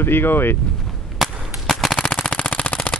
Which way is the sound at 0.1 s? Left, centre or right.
Left.